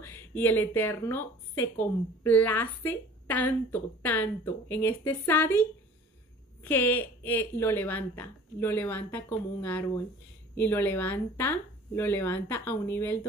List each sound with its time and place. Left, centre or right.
0.0 s speech: centre